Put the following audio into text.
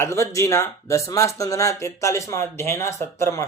ભાગવતજીના દસમા સ્કંદના 43મા અધ્યાયના 17મા.